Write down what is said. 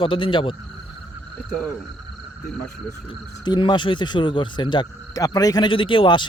কতদিন যাবত? এই তো 3 মাস হলো শুরু করছি। 3 মাস হয়েছে শুরু করছেন। যাক, আপনারা এখানে যদি কেউ আসে।